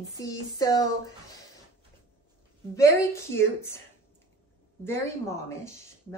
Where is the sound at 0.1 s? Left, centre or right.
Centre.